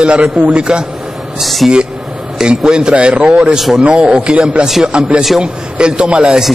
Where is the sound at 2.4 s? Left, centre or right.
Right.